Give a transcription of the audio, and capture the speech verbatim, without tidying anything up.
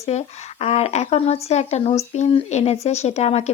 আর এখন হচ্ছে একটা নোজপিন এনেছে, সেটা আমাকে।